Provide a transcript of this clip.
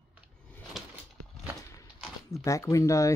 The back window.